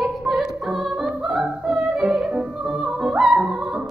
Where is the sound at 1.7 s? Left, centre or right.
Centre.